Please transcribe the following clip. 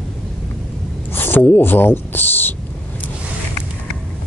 4 volts.